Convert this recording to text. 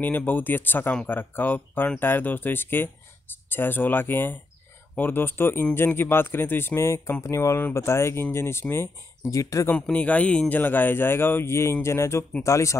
ने बहुत ही अच्छा काम कर रखा है। और फ्रंट टायर दोस्तों इसके 6/16 के हैं। और दोस्तों इंजन की बात करें तो इसमें कंपनी वालों ने बताया कि इंजन इसमें जीटर कंपनी का ही इंजन लगाया जाएगा। और ये इंजन है जो 45।